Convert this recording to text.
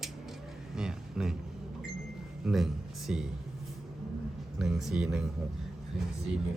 เนี่ย 1 1 4 1416 141